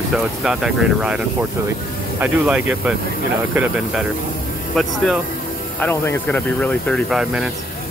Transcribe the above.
So it's not that great a ride, unfortunately. I do like it, but you know, it could have been better. But still, I don't think it's gonna be really 35 minutes.